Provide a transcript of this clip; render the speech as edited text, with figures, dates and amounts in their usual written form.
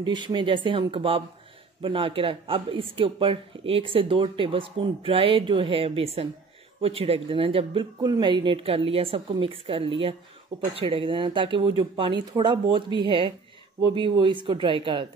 Dish में जैसे हम कबाब बना के रख। अब इसके ऊपर 1 से 2 टेबलस्पून ड्राई जो है बेसन वो छिड़क देना। जब बिल्कुल मैरिनेट कर लिया, सबको मिक्स कर लिया, ऊपर छिड़क देना ताकि वो जो पानी थोड़ा बहुत भी है वो भी वो इसको ड्राई कर दे।